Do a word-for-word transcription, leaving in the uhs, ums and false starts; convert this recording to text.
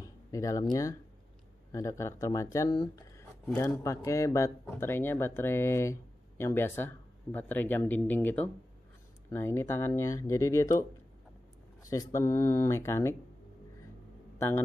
Di dalamnya ada karakter macan dan pakai baterainya baterai yang biasa, baterai jam dinding gitu. Nah, ini tangannya. Jadi dia tuh sistem mekanik tangan.